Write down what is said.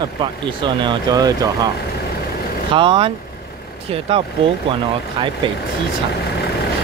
112年9月9号，台湾铁道博物馆哦，台北机厂。